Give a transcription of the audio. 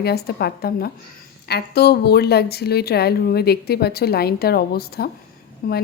আসতে পারতাম না। এত বোর লাগছিল এই ট্রায়াল রুমে, দেখতেই পাচ্ছ লাইনটার অবস্থা। মানে।